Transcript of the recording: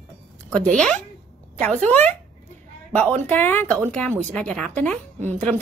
គាត់និយាយហ៎ចៅសួរបើអូនការក៏អូនការមួយស្ដេចអារ៉ាប់ទៅណាត្រឹម។